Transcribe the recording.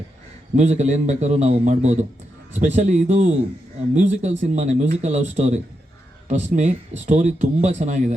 Musically ಏನು ಬೇಕಾದ್ರೂ ನಾವು ಮಾಡ್ಬೋದು. ಸ್ಪೆಷಲಿ ಇದು musical ಸಿನಿಮಾನೇ, musical love story. Trust me, story ತುಂಬ ಚೆನ್ನಾಗಿದೆ.